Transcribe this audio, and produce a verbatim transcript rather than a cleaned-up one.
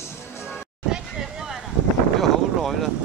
行咗好耐啦。